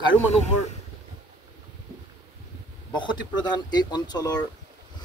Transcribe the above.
গাৰো মানুহৰ বসতি প্ৰধান এই অঞ্চলৰ।